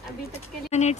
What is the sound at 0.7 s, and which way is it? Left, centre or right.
Speech, left.